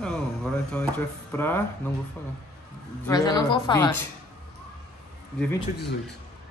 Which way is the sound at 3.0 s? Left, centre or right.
Centre.